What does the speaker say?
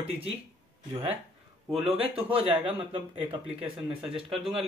OTG जो है वो लोगे तो हो जाएगा। मतलब एक एप्लीकेशन में सजेस्ट कर दूंगा।